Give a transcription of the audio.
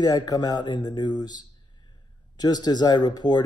That come out in the news, just as I reported.